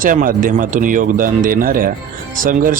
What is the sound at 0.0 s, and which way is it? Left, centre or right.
Speech, right.